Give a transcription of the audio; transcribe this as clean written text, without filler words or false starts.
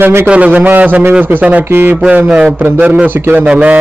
El micro los demás amigos que están aquí pueden prenderlo si quieren hablar.